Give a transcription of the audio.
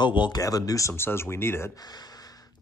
Oh, well, Gavin Newsom says we need it.